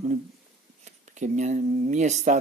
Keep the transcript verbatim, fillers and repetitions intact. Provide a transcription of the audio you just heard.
Perché mi è, mi è stato.